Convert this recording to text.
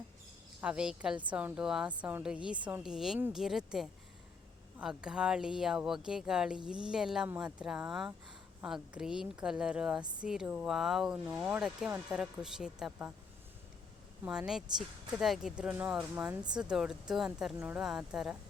ಆ vehicle sound, ಆ sound, ಈ ಸೌಂಡು ಹೆಂಗಿರುತ್ತೆ, ಆ ಗಾಳಿ, ಆ ಹೊಗೆ ಗಾಳಿ. ಇಲ್ಲೆಲ್ಲ ಮಾತ್ರ ಆ ಗ್ರೀನ್ ಕಲರು, ಹಸಿರು, ವಾವ್, ನೋಡೋಕ್ಕೆ ಒಂಥರ ಖುಷಿ ಇತ್ತಪ್ಪ. ಮನೆ ಚಿಕ್ಕದಾಗಿದ್ರೂ ಅವ್ರ ಮನಸ್ಸು ದೊಡ್ಡದು ಅಂತಾರೆ ನೋಡು, ಆ ಥರ.